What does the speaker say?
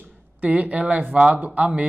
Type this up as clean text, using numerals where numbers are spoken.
T elevado a meio.